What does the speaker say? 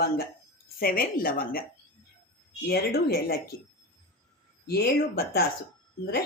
ಲವಂಗ, 7 ಲವಂಗ, 2 ಏಲಕ್ಕಿ, 7 ಬತ್ತಾಸು ಅಂದರೆ.